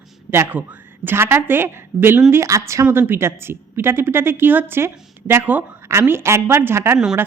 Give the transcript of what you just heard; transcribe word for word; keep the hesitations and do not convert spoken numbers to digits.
দেখো, ঝাঁটাতে বেলুন দিয়ে আচ্ছা মতন পিটাচ্ছি। পিটাতে পিটাতে কি হচ্ছে দেখো, আমি একবার ঝাঁটা নোংরা।